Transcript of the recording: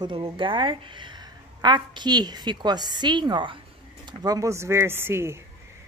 No lugar. Aqui ficou assim, ó. Vamos ver se...